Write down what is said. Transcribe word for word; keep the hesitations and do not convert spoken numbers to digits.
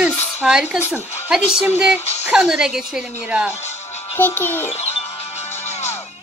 Harikasın. Hadi şimdi Connor'a geçelim Hira. Peki.